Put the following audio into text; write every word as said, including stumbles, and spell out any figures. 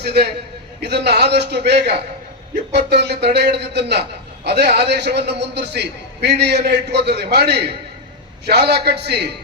ಇದೆ. ಇದನ್ನ ಆದಷ್ಟು ಬೇಗ ಇಪ್ಪತ್ತರಲ್ಲಿ ತಡೆ ಹಿಡಿದಿದ್ದನ್ನ ಅದೇ ಆದೇಶವನ್ನು ಮುಂದುವರಿಸಿ ಪಿ ಡಿ ಎನ ಇಟ್ಕೋತದೆ ಮಾಡಿ, ಶಾಲಾ ಕಟ್ಟಿಸಿ.